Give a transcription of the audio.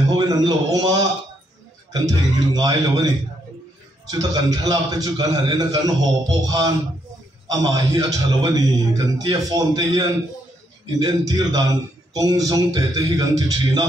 Hoin an lo awm a, kan theihnghilh ngai lo a ni. Chuta kan thlalak te chu kan han en a, kan haw pawh khan amah hi a tha lo a ni kan tia, phone te hian in entir dan kawng zawng teh te hi kan ti thin a.